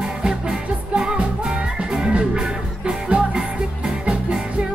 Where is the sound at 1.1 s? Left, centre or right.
Right.